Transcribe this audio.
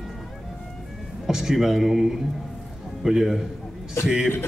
Azt kívánom, hogy a szép.